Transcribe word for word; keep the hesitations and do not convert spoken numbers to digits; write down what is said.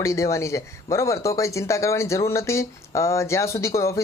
દેવાની છે, બરોબર? તો કંઈ ચિંતા કરવાની જરૂર નથી. જ્યાં સુધી કોઈ ઓફિસ.